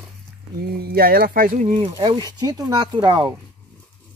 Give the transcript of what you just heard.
E aí ela faz o ninho. É o instinto natural.